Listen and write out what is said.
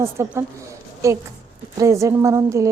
नसते, पण एक प्रेझेंट म्हणून दिले.